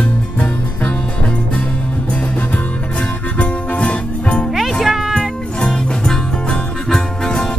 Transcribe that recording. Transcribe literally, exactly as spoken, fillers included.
Hey, John!